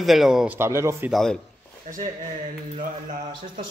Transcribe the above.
De los tableros Citadel. Ese, la sexta.